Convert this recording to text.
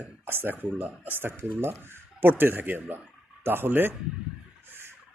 আস্তাগফিরুল্লাহ আস্তাগফিরুল্লাহ পড়তে থাকি আমরা, তাহলে।